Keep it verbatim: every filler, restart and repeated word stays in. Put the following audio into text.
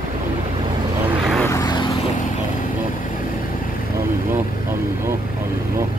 Allah, Allah, Allah, Allah, Allah, Allah.